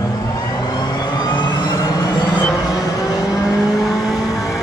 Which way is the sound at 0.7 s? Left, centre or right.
Left.